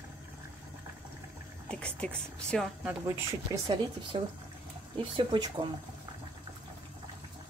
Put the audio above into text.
Тыкс-тыкс. Все, надо будет чуть-чуть присолить, и все пучком.